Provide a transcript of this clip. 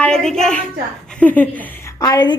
আর এদিকে।